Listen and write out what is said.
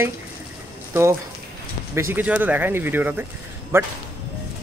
তো বেশি কিছু হয়তো দেখায়নি ভিডিওটাতে, বাট।